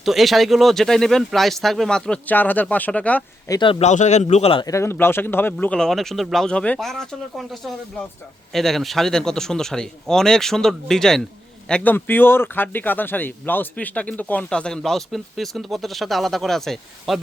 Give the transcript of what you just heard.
তো এই শাড়িগুলো যেটাই নেবেন প্রাইস থাকবে মাত্র 4500 টাকা। এটার ব্লাউজ দেখেন ব্লু কালার, এটা কিন্তু ব্লাউজটা কিন্তু হবে ব্লু কালার, অনেক সুন্দর ব্লাউজ হবে। পার আঁচলের কন্ট্রাস্ট হবে ব্লাউজটা। এই দেখেন শাড়ি, দেন কত সুন্দর শাড়ি, অনেক সুন্দর ডিজাইন, একদম পিওর খাড্ডি কাতান শাড়ি। ব্লাউজ পিসটা কিন্তু কন্ট্রাস্ট, দেখেন ব্লাউজ পিস কিন্তু প্রত্যেকটার সাথে আলাদা করে আছে। আর